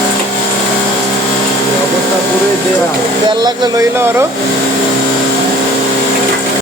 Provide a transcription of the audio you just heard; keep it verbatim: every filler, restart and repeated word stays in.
অবস্থা পুরোই বেহাল। তেল লাগলে লইলো আরো।